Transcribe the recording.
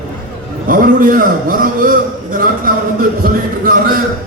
அவருடைய வரவு இந்த நாட்டில் அவர் வந்து சொல்லிட்டு இருக்காரு.